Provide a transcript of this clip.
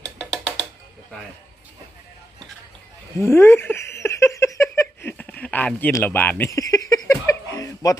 จะตาย อ่านกินละบาทนี้ บ่